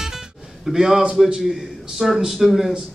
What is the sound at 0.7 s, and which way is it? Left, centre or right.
A man's voice, centre.